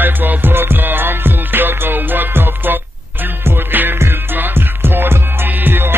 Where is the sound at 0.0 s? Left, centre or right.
Right.